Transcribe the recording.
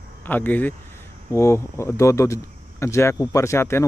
आगे से वो दो दो जैक ऊपर से आते हैं ना।